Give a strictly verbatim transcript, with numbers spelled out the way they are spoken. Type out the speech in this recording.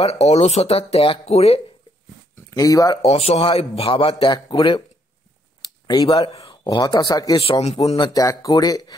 অলসতা ত্যাগ করে, এইবার অসহায় ভাবা ত্যাগ করে, এইবার হতাশাকে সম্পূর্ণ ত্যাগ করে।